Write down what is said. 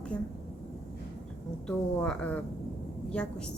То якось.